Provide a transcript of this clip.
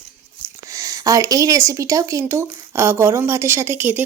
আর এই রেসিপিটাও কিন্তু গরম ভাতের সাথে খেতে।